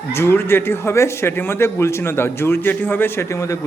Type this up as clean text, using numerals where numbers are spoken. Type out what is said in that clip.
জোড় যেটি হবে সেটির মধ্যে গোল চিহ্ন দাও, জোড় যেটি হবে সেটির মধ্যে।